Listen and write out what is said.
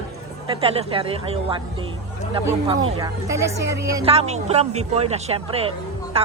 Teleserye kayo one day na buong pamilya? Teleserye, no. Coming from before na syempre,